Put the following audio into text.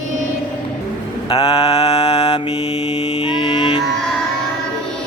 Amin.